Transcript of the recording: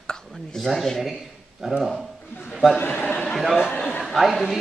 Is that genetic? I don't know. But, I believe.